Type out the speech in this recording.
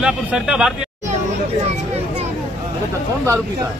सरिता भारती। कौन दारू पीता है?